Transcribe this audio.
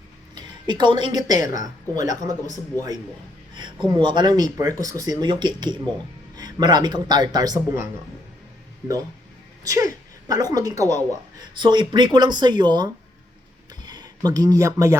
Ikaw na inggitera, kung wala kang magawa sa buhay mo, kumuha ka ng nipper, kuskusin mo yung kiki mo. Marami kang tartar sa bunganga mo. No? Che, paano ko maging kawawa? So, i-pray ko lang sa'yo, maging mayaman.